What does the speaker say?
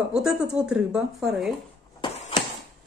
Вот этот вот рыба, форель.